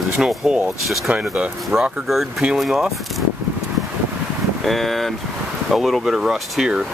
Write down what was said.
There's no hole, it's just kind of the rocker guard peeling off. And a little bit of rust here.